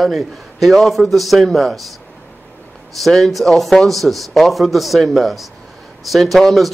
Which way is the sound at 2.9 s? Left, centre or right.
Centre.